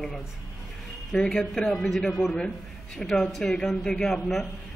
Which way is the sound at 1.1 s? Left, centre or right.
Centre.